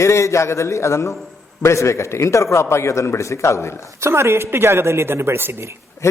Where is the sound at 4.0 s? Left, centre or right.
Right.